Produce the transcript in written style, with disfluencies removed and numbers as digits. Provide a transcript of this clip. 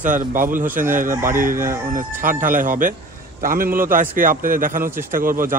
Sir Babul হোসেনের বাড়ির ছাদ ঢালাই হবে। তো আমি মূলত আজকে আপনাদের দেখানোর চেষ্টা করব।